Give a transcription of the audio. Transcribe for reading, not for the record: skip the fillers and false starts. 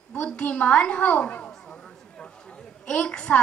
बुद्धिमान हो। एक।